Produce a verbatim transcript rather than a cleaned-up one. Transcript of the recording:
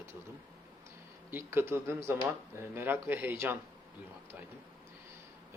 Katıldım. İlk katıldığım zaman merak ve heyecan duymaktaydım.